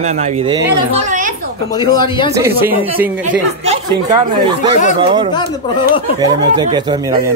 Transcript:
Navideña. Pero solo eso. Como dijo Daddy Yankee. Sí, sin carne de usted, por favor. Sin carne, por favor. Espéreme usted que esto es, mira, bien.